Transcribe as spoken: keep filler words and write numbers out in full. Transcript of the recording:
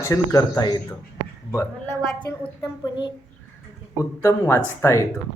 वाचन करता येतं. बरं. मला वाचन उत्तमपणे येते. उत्तम वाचता येतं.